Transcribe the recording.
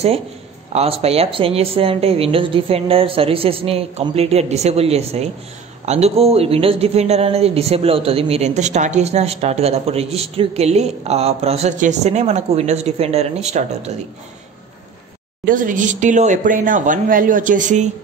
ఆ spy apps ఏం చేస్తాయంటే విండోస్ డిఫెండర్ సర్వీసెస్ని కంప్లీట్గా డిసేబుల్ చేస్తాయి. అందుకు విండోస్ డిఫెండర్ అనేది డిసేబుల్ అవుతుంది. మీరు ఎంత స్టార్ట్ చేసినా స్టార్ట్ కాదు. అప్పుడు రిజిస్ట్రీకి వెళ్ళి ఆ ప్రాసెస్ చేస్తేనే మనకు విండోస్ డిఫెండర్ అని స్టార్ట్ అవుతుంది. విండోస్ రిజిస్ట్రీలో ఎప్పుడైనా 1 వాల్యూ వచ్చేసి